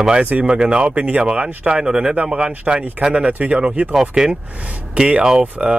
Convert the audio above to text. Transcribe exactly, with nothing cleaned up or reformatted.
Dann weiß ich immer genau, bin ich am Randstein oder nicht am Randstein. Ich kann dann natürlich auch noch hier drauf gehen, gehe auf äh,